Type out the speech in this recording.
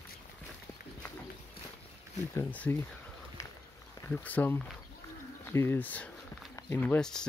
You can see Yuksom is in West